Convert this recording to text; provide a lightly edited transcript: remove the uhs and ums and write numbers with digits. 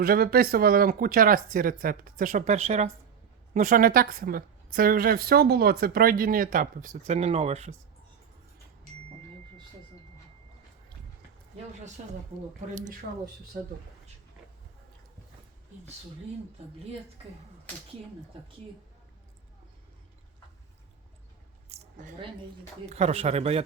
Вже виписували вам куча раз ці рецепти. Це що, перший раз? Ну що, не так себе? Це вже все було, це пройдені етапи, все, це не нове щось. Ой, я вже все забула. Я вже все забула, перемішалось усе до кучі. Інсулін, таблетки, такі, не такі. Время їди. Хороша риба, я.